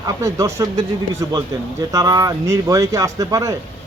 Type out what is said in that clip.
আপনি দর্শকদের যদি কিছু বলতেন যে তারা নির্ভয়ে কি আসতে পারে?